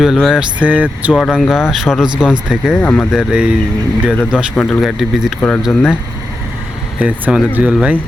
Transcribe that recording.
জুয়েল ভাই আসছে চুয়াডাঙ্গা সরোজগঞ্জ থেকে আমাদের এই 2010 মডেল গাড়িটি ভিজিট করার জন্যে। এই হচ্ছে আমাদের জুয়েল ভাই।